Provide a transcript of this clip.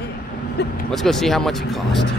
Let's go see how much it cost.